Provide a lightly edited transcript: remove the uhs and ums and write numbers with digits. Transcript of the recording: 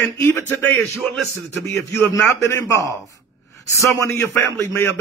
And even today, as you are listening to me, if you have not been involved, someone in your family may have